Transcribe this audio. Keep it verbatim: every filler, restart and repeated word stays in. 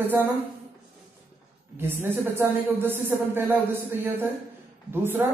बचाना, घिसने से बचाने के उद्देश्य से अपन पहला उद्देश्य तो ये होता है। दूसरा।